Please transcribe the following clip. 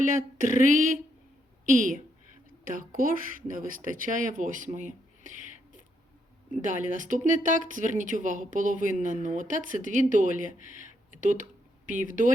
Три і. Також не вистачає восьмої. Далі наступний такт, зверніть увагу, половинна нота – це дві долі. Тут півдолі.